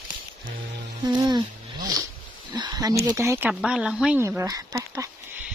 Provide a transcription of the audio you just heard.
อันนี้ก็จะให้กลับบ้านละห้อยไปไปไป